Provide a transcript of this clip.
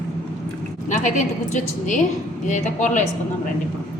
నాకైతే ఇంత గుజ్జు వచ్చింది. ఇదైతే కూరలో వేసుకుందాం రండి ఇప్పుడు.